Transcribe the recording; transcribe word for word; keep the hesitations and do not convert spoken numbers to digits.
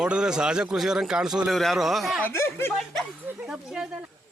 ನೋಡಿದ್ರೆ ಸಹಜ ಕೃಷಿಯರಂಗೆ ಕಾಣಿಸೋದಿಲ್ಲ ಇವ್ರು ಯಾರು.